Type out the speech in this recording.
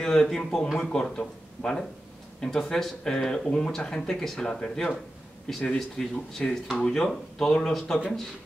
De tiempo muy corto, ¿vale? Entonces hubo mucha gente que se la perdió y se distribuyó todos los tokens.